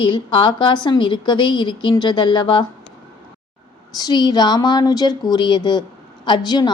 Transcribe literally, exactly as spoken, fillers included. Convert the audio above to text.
ஆகாசம் இருக்கவே இருக்கின்றதல்லவா? ஸ்ரீ ராமானுஜர் கூறியது: அர்ஜுனா!